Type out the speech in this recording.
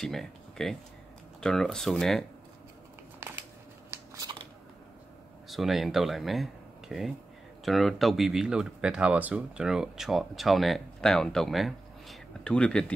ရှိမယ်။ Okay ကျွန်တော်တို့အစုနဲ့ရင်တုပ်လိုက်မယ်။ Okay ကျွန်တော်တို့တုပ်ပြီးပြီလို့ပဲထားပါစို့။ကျွန်တော်တို့အချောက်နဲ့တန့်အောင်တုပ်မယ်။အထူးသဖြင့်